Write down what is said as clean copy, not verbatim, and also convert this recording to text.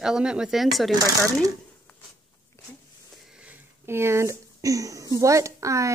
Element within sodium bicarbonate. Okay. And what I